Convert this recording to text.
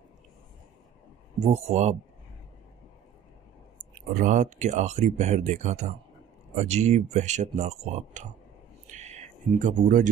वो ख्वाब रात के आखिरी पहर देखा था। अजीब वहशतनाक ख्वाब था। इनका पूरा।